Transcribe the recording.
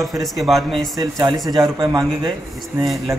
और फिर इसके बाद में इससे 40,000 रुपये मांगे गए। इसने।